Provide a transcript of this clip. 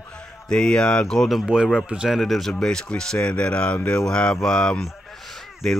The Golden Boy representatives are basically saying that they will have they